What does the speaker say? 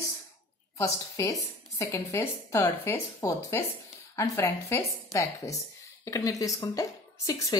First face, second face, third face, fourth face and front face, back face. ఇక్కడ మీరు తీసుకుంటే 6.